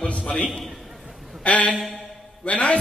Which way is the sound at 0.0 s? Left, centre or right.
Left.